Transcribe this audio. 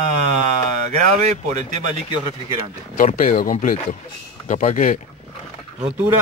Grave por el tema líquidos refrigerantes. Torpedo completo. Capaz que... Rotura.